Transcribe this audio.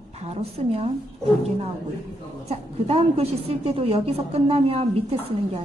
바로 쓰면 이렇게 나오고요. 자, 그 다음 글씨 쓸 때도 여기서 끝나면 밑에 쓰는 게